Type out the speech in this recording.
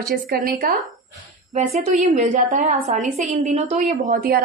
Purchase करने का। वैसे तो ये मिल जाता है आसानी से इन दिनों, तो ये बहुत ही।